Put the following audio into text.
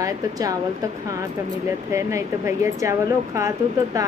तो चावल तो खा के मिलत है, नहीं तो भैया चावलो खात हो तो।